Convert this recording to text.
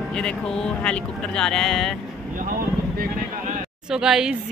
ये देखो हेलीकॉप्टर जा रहा है। यहाँ और कुछ देखने का है। So guys.